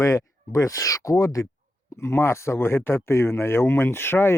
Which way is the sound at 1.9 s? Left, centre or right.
Left.